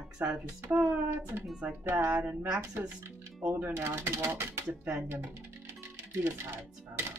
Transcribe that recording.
Out of his spots and things like that. And Max is older now. He won't defend him. He just hides from him.